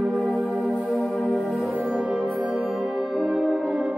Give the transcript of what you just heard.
(no speech)